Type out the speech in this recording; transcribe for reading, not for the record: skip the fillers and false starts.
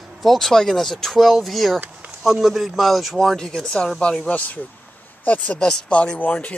Volkswagen has a 12-year unlimited mileage warranty against outer body rust through. That's the best body warranty.